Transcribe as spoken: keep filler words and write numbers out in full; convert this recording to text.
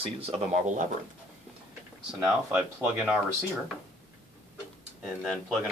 Of a marble labyrinth. So now if I plug in our receiver and then plug in